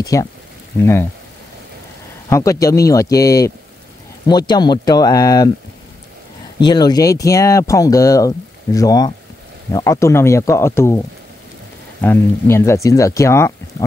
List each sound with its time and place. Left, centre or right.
0.0 s speech: centre
2.2 s speech: centre
6.6 s speech: centre
12.0 s speech: centre